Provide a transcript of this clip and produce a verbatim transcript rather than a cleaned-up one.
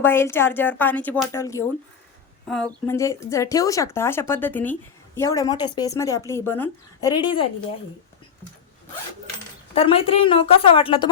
Mobile, charger, पाण्याची bottle घेऊन म्हणजे ज ठेवू शकता. अशा पद्धतीने एवढ्या मोठ्या स्पेसमध्ये आपली ही बनवून रेडी झालेली आहे. तर मैत्रिणींनो, कसा वाटला तुम्हाला?